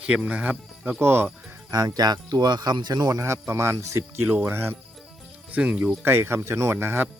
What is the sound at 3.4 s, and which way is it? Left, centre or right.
Speech, right.